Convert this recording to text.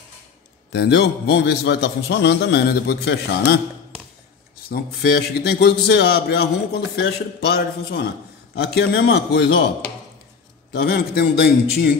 Entendeu? Vamos ver se vai estar funcionando também, né? Depois que fechar, né? Se não fecha aqui, tem coisa que você abre e arruma, quando fecha ele para de funcionar. Aqui é a mesma coisa, ó. Tá vendo que tem um dentinho?